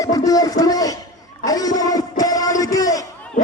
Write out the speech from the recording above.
పూర్తి చేసుకుని 5వ స్థానానికి.